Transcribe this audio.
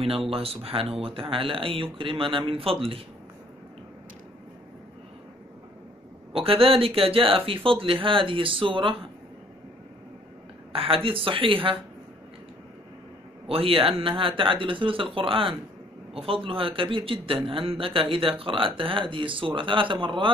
من الله سبحانه وتعالى أن يكرمنا من فضله. وكذلك جاء في فضل هذه السورة أحاديث صحيحة، وهي أنها تعدل ثلث القرآن، وفضلها كبير جدا، أنك إذا قرأت هذه السورة 3 مرات.